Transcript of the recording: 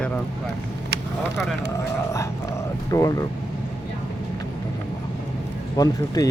200, 150.